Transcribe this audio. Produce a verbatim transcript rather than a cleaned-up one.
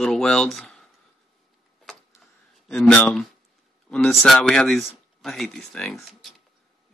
Little welds. And um, on this side we have these, I hate these things.